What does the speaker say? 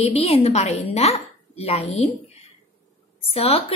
എന്ന് പറയുന്ന line circle.